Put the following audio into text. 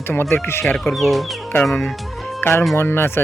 তোমাদেরকে শেয়ার করব, কারণ কার মন না চায়।